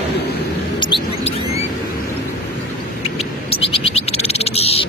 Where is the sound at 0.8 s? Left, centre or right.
Left.